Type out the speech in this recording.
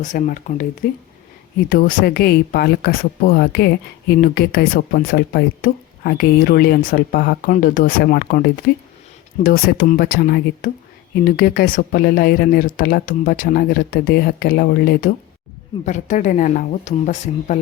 ದೋಸೆ ಮಾಡ್ಕೊಂಡಿದ್ವಿ. ಈ ದೋಸೆಗೆ ಈ ಪಾಲಕ ಸೊಪ್ಪು ಹಾಗೆ ಈ ನುಗ್ಗೆಕಾಯಿ ಸೊಪ್ಪು ಒಂದು ಸ್ವಲ್ಪ ಇತ್ತು, ಹಾಗೆ ಈರುಳ್ಳಿ ಒಂದು ಸ್ವಲ್ಪ ಹಾಕ್ಕೊಂಡು ದೋಸೆ ಮಾಡ್ಕೊಂಡಿದ್ವಿ. ದೋಸೆ ತುಂಬ ಚೆನ್ನಾಗಿತ್ತು. ಈ ನುಗ್ಗೆಕಾಯಿ ಸೊಪ್ಪಲ್ಲೆಲ್ಲ ಐರನ್ ಇರುತ್ತಲ್ಲ, ತುಂಬ ಚೆನ್ನಾಗಿರುತ್ತೆ, ದೇಹಕ್ಕೆಲ್ಲ ಒಳ್ಳೆಯದು. ಬರ್ತಡೇನ ನಾವು ತುಂಬ ಸಿಂಪಲ್.